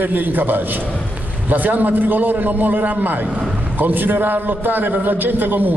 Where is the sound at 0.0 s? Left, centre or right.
Right.